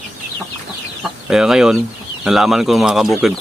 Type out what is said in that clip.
Kaya ngayon, nalaman ko mga kabukid.